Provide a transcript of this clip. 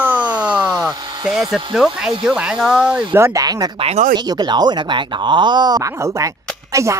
Xe xịt nước hay chưa bạn ơi. Lên đạn nè các bạn ơi. Nhét vô cái lỗ này nè các bạn. Đó, bắn thử các bạn. Ây da.